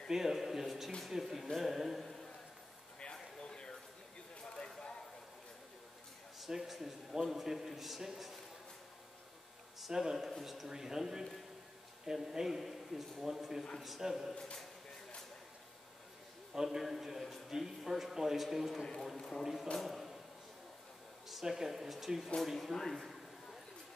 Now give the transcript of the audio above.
Fifth is 259. Sixth is 156. Seventh is 300. And eighth is 157. Under Judge D, first place goes to 145. Second is 243.